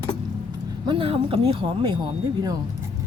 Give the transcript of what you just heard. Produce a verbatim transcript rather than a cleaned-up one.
มะนาวมันก็มีหอมไม่หอมด้วยพี่น้อง